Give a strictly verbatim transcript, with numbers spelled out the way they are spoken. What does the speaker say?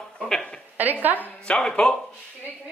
Er det ikke godt? Så er vi på.